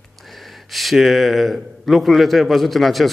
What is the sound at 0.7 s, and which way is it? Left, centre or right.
Speech, centre.